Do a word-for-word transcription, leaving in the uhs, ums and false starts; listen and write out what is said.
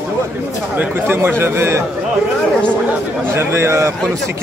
Bah, écoutez, moi j'avais j'avais euh, pronostiqué.